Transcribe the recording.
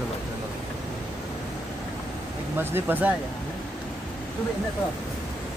चलो, चलो। एक मछली फंसा है यहाँ में। तू भी इन्हें तो।